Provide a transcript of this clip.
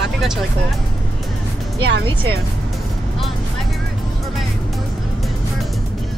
I think that's really cool. Yeah, me too. My favorite, or my most unexpected part was in